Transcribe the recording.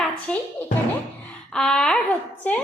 আছেই এখানে। আর হচ্ছে।